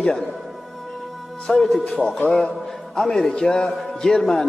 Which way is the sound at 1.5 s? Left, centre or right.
Centre.